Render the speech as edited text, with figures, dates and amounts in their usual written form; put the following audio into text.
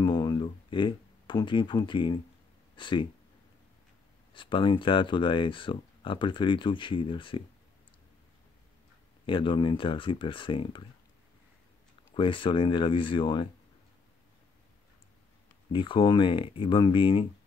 Mondo e puntini puntini, sì, spaventato da esso, ha preferito uccidersi e addormentarsi per sempre. Questo rende la visione di come i bambini